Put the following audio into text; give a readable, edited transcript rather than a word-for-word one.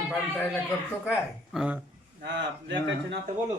बांधायला करतो काय? हा. हा, लेकाचे नातं बोलू.